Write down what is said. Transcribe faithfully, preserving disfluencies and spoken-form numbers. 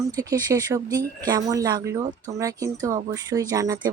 থেকে শেষ অবধি কেমন লাগলো তোমরা কিন্তু অবশ্যই জানাতে।